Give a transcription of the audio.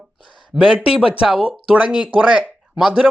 ബേട്ടി ബച്ചാവോ തുടങ്ങി കുറേ മധുര.